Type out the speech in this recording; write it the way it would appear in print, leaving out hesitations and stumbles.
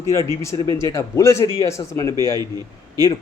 Division bench যেটা বলেছে reassessment বেআইনি, এর।